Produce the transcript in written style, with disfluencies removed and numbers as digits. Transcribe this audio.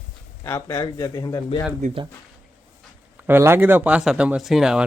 આપણે આવી ગયા તે હિંદાને બેહાડી દીધા. હવે લાગી દો પાછા તમે સીણા.